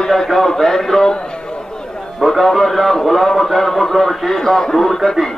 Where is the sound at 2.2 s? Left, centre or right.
Centre.